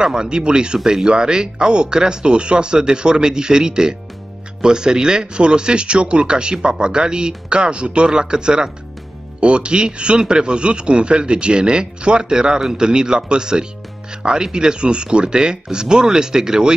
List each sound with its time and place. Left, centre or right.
0.0 s a man's voice: right